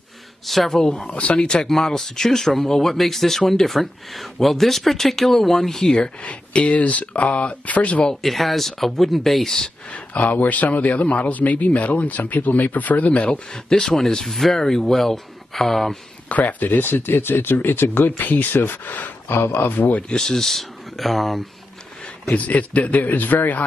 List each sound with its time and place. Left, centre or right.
0.5 s speech: centre
0.7 s speech: centre
1.6 s speech: centre
5.9 s a man's voice: left
8.2 s speech: centre
9.9 s a man's voice: left
13.5 s speech: centre
16.3 s speech: left
19.2 s speech: left
20.1 s speech: left
20.3 s speech: centre
22.3 s a man's voice: left